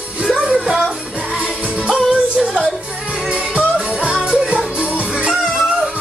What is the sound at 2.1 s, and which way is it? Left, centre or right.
Music, centre.